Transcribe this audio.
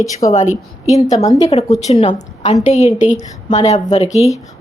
నేర్చుకోవాలి. ఇంతమంది ఇక్కడ కూర్చున్నాం అంటే ఏంటి, మన ఎవ్వరికి